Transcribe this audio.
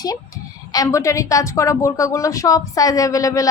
Embroidery কাজ করা বোরকাগুলো সব সাইজ অ্যাভেলেবেল।